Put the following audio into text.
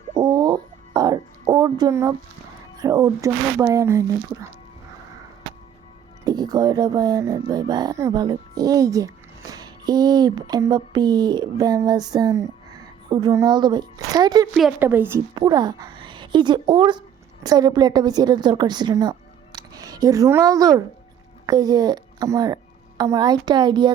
ও আর ওর জন্য বায়ান হয়নি পুরো। দেখি কয়টা বায়ানের ভাই, বায়ানের ভালো। এই যে এই এমবাপ্পে, ভ্যান বাস্টেন, রোনালদো ভাই, সাইডের প্লেয়ারটা পাইছি পুরা। এই যে ওর সাইডের প্লেয়ারটা পাইছি, এটা দরকার ছিল না। এই রোনালদোর এই যে আমার আরেকটা আইডিয়া।